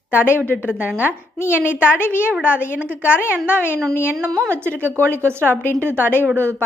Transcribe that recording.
தடை விட்டுட்டு இருந்தாங்க. நீ என்னை தடவியே விடாத, எனக்கு கரையான் தான் வேணும், நீ என்னமோ வச்சிருக்க கோழி கொசுறு அப்படின்ட்டு தடை விடுவது.